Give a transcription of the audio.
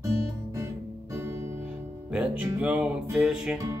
Bet you're going fishing.